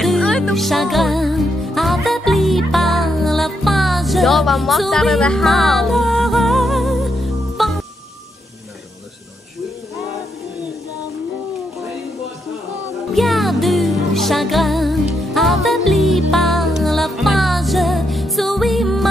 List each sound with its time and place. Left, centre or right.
0.0 s music: centre
13.1 s music: centre